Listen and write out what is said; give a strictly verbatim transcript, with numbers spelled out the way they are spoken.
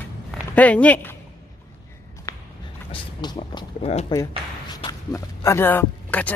Hei, Nyi. Astagfirullah, apa ya? Ada kaca.